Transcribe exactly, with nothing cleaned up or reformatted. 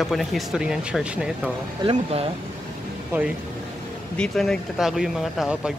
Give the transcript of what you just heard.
Po ng history ng church na ito. Alam mo ba, hoy, dito nagtatago yung mga tao pag